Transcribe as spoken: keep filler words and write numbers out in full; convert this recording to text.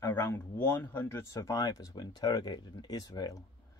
Around one hundred survivors were interrogated in Israel.